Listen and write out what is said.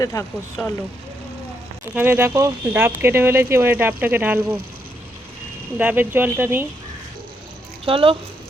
থাকো, চলো। এখানে দেখো ডাব কেটে ফেলেছি, এবারে ডাবটাকে ঢালবো। ডাবের জলটা নিই, চলো।